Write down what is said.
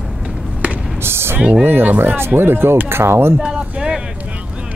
Swing and a miss. Way to go, Colin.